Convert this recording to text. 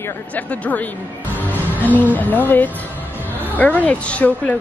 Hier. Het is echt de dream. I mean, I love it. Urban heeft zulke leuke